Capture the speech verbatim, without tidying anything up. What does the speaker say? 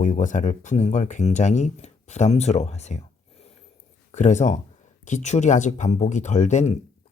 모의고사를 푸는 걸 굉장히 부담스러워 하세요. 그래서 기출이 아직 반복이 덜 된